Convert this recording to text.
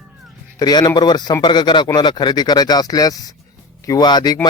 तर या नंबरवर संपर्क करा कोणाला खरेदी करायचा असल्यास किंवा अधिक.